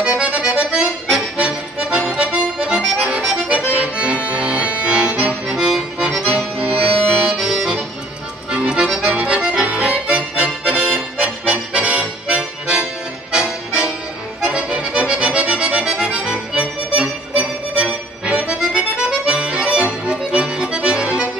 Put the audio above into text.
(no speech)